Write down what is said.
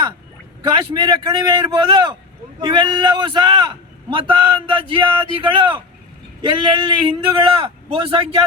ಕಾಶ್ಮೀರ ಕಣಿವೆ ಇರ್ಬೋದು, ಇವೆಲ್ಲವೂ ಸಹ ಮತಾಂಧ ಜಿಹಾದಿಗಳು ಎಲ್ಲೆಲ್ಲಿ ಹಿಂದೂಗಳ ಬಹುಸಂಖ್ಯಾತ.